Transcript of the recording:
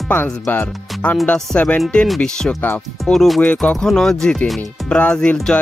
5 বার। আন্ডার-17 বিশ্বকাপ উরুগুয়ে কখনো জিতেনি। ব্রাজিল জয়।